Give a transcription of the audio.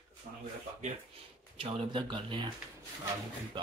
खाना वगैरह पक गया, चावल अभी तक गल रहे हैं, आलू।